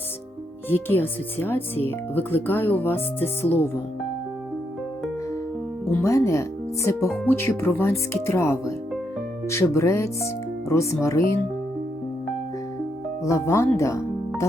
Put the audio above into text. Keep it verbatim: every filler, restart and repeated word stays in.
Які асоціації викликає у вас це слово? У мене це пахучі прованські трави, чебрець, розмарин, лаванда та